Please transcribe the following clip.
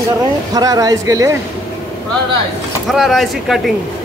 कर रहे हैं फ्राइड राइस के लिए, फ्राइड राइस की कटिंग।